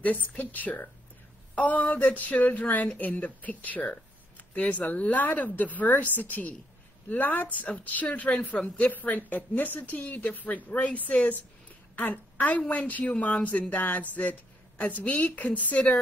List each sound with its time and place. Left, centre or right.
0.0 s a woman's voice: left